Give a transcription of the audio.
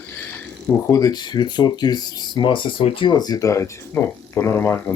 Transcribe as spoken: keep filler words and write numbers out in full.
Виходить, відсотків з маси свого тіла з'їдають, ну, по-нормальному.